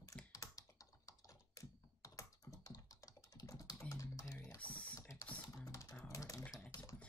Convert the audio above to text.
In various apps on our intranet.